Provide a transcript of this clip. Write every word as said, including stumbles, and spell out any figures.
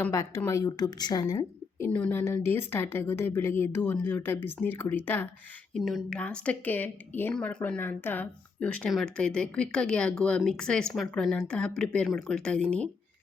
Back to my YouTube channel. ಇನ್ನು ನಾನು day start ಆಗೋದೇ ಬೆಳಗ್ಗೆ ಎದ್ದು ಒಂದು ಲೋಟ ಬಿಸಿನೀರು ಕುಡಿತಾ, ಇನ್ನು ನಾಷ್ಟಕ್ಕೆ ಏನು ಮಾಡ್ಕೊಳ್ಳೋಣ ಅಂತ ಯೋಚನೆ ಮಾಡ್ತಾಯಿದ್ದೆ. ಕ್ವಿಕ್ಕಾಗಿ ಆಗುವ ಮಿಕ್ಸ್ ರೈಸ್ ಮಾಡ್ಕೊಳ್ಳೋಣ ಅಂತ ಪ್ರಿಪೇರ್ ಮಾಡ್ಕೊಳ್ತಾ ಇದ್ದೀನಿ.